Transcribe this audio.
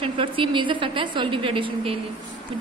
Plot C major factor है soil degradation के लिए।